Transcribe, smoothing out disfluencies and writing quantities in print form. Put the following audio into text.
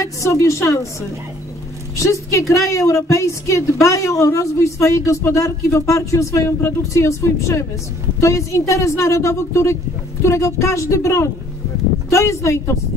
Dać sobie szansę. Wszystkie kraje europejskie dbają o rozwój swojej gospodarki w oparciu o swoją produkcję i o swój przemysł. To jest interes narodowy, którego każdy broni. To jest